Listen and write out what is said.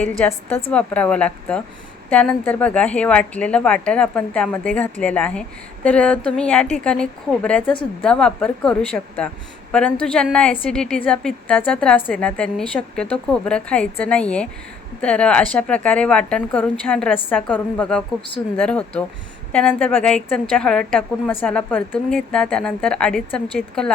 जास्तच वापरावं लागतं. त्यानंतर बघा हे वाटलेलं वाटण आपण त्यामध्ये घातलेलं आहे. तर तुम्ही या ठिकाणी खोबऱ्याचासुद्धा वापर करू शकता, परंतु ज्यांना ॲसिडिटीचा पित्ताचा त्रास आहे ना त्यांनी शक्यतो खोबरं खायचं नाही आहे. तर अशा प्रकारे वाटण करून छान रस्सा करून बघा, खूप सुंदर होतो. त्यानंतर बघा 1 चमचा हळद टाकून मसाला परतून घेतला. त्यानंतर 2.5 चमचे इतकं.